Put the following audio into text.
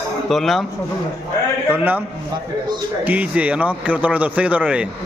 তোর নাম? তোর নাম কি হয়েছে? এন কেউ তোর ধরছে? কে তোর?